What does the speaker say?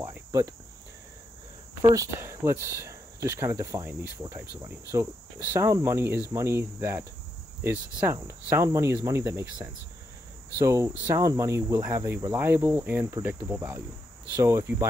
But first, let's just kind of define these four types of money. So sound money is money that is sound. Sound money is money that makes sense. So sound money will have a reliable and predictable value. So if you buy